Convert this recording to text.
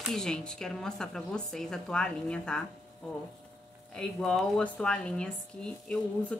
Aqui, gente, quero mostrar pra vocês a toalhinha, tá? Ó, é igual as toalhinhas que eu uso.